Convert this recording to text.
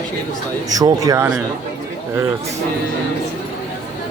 Şehre sahip. Çok yani. Evet.